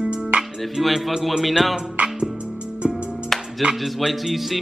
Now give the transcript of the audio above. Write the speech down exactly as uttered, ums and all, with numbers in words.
And if you ain't fucking with me now, just, just wait till you see.